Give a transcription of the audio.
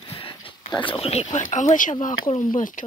Stați o clipă, am văzut ceva acolo în băț.